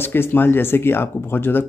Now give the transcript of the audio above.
इसका इस्तेमाल जैसे कि आपको बहुत ज़्यादा।